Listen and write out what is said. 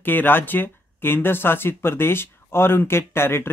के राज्य, केंद्र शासित प्रदेश और उनके टेरिटरी।